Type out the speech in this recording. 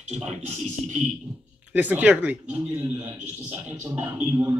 To fight the CCP. Listen carefully. We'll get into that in just a second. In one